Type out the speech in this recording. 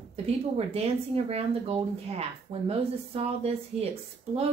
The people were dancing around the golden calf. When Moses saw this, he exploded.